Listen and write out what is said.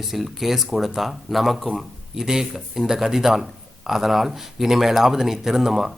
Case கொடுத்தா நமக்கும் இதே இந்த கதிதான். அதனால் இனிமேலாவது நீ திருந்துமா.